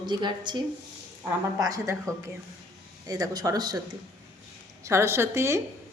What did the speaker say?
সবজি কাটছি। আর আমার পাশে দেখো কে, এই দেখো সরস্বতী। সরস্বতী।